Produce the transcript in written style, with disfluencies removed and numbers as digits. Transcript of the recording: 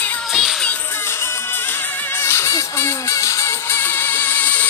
This is almost.